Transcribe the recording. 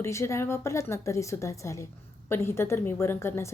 तुरीची डाळ वापरलात ना तरीसुद्धा चालेल. पण इथं तर मी वरण करण्यासाठी.